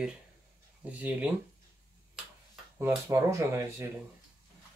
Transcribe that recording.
Зелень. У нас мороженая зелень.